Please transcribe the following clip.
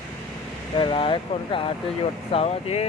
หลายๆคนก็อาจจะหยุดเสาร์อาทิ